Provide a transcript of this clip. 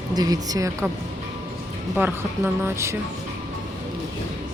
Дивіться, яка бархатна наче.